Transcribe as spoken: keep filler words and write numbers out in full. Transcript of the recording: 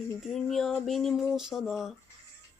Dünya benim olsa da.